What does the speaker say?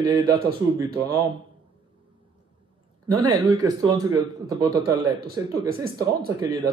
Gliel'hai data subito, no? Non è lui che è stronzo che ti ha portato a letto, sei tu che sei stronzo che gli hai dato.